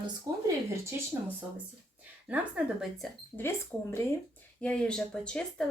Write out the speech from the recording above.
Скумбрію в гірчичному соусі. Нам знадобиться дві скумбрії, я її вже почистила.